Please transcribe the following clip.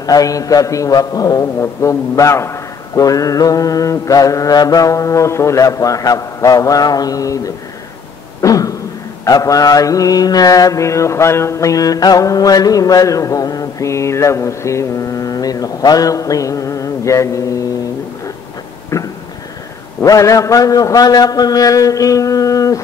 الأيكة وقوم تبع كل كذب الرسل فحق وعيد. أفعينا بالخلق الأول بل هم في لبس من خلق جديد. ولقد خلقنا الإنسان.